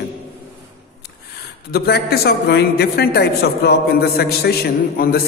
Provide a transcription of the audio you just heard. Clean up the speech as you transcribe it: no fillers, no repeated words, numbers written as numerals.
The practice of growing different types of crop in the succession on the